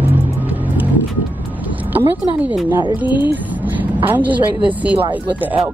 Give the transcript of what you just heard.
I'm really not even nervous. I'm just ready to see like what the outcome.